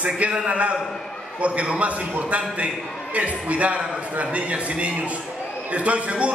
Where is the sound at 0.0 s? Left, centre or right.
Right.